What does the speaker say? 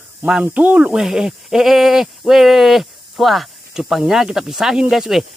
Mantul. Weh, weh. Wah, cupangnya kita pisahin guys. Weh.